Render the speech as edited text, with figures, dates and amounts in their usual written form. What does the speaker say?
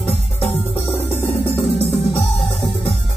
(no speech)